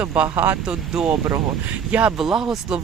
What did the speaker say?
Багато доброго. Я благословляю.